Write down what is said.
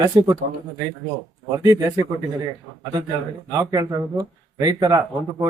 ಜಾಸ್ತಿ ಕೊಟ್ಟಿದ್ದಾರೆ, ರೈತರು ವರದಿ ಜಾಸ್ತಿ ಕೊಟ್ಟಿದ್ದಾರೆ ಅದಂತ ಹೇಳಿದ್ರೆ, ನಾವು ಕೇಳ್ತಾ ಇರೋದು ರೈತರ 1 ಕೋಟಿ.